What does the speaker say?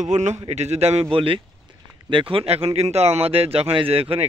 গুরুত্বপূর্ণ এটি যদি আমি বলি, দেখুন এখন কিন্তু আমাদের যখন এই যে দেখুন।